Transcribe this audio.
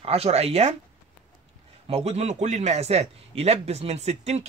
10 أيام. موجود منه كل المقاسات، يلبس من 60.